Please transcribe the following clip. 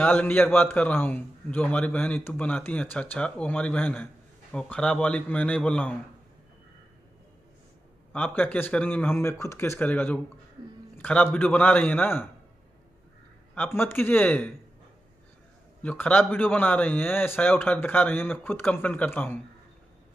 All India की बात कर रहा हूँ। जो हमारी बहन यूट्यूब बनाती हैं अच्छा अच्छा, वो हमारी बहन है, वो ख़राब वाली को मैं नहीं बोल रहा हूँ। आप क्या केस करेंगे? मैं खुद केस करेगा। जो ख़राब वीडियो बना रही है ना, आप मत कीजिए। जो ख़राब वीडियो बना रही हैं, साया उठा दिखा रही हैं, मैं खुद कंप्लेंट करता हूँ।